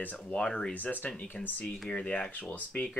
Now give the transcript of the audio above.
Is water resistant. You can see here the actual speaker.